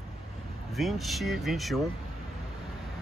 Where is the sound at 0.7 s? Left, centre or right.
Centre.